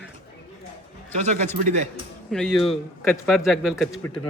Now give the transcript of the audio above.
ಚೋಚೋ ಕಚ್ಬಿಟ್ಟಿದೆ. ಅಯ್ಯೋ, ಕಚ್ಬಾರ್ದು ಜಾಗದಲ್ಲಿ ಕಚ್ಬಿಟ್ಟು.